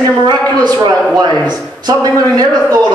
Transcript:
In miraculous ways, something that we never thought.